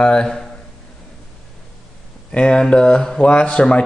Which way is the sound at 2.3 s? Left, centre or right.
Centre.